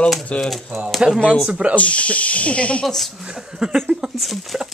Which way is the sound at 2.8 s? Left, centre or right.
Centre.